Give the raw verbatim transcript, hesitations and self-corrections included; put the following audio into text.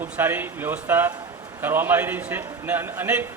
ખૂબ સારી વ્યવસ્થા કરવામાં આવી રહી છે અને અનેક.